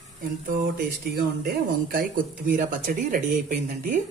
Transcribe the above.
ఎంతో టేస్టీగా ఉండే వంకాయ కొత్తిమీర పచ్చడి రెడీ అయిపోయిందండి.